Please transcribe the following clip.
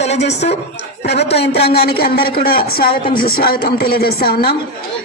తెలియజేస్తూ ప్రభుత్వ యంత్రాంగానికి అందరికీ కూడా స్వాగతం సుస్వాగతం తెలియజేస్తా ఉన్నాం.